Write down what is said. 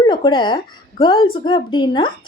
கூட கேர்ள்ஸுக்கு அப்படின்னா.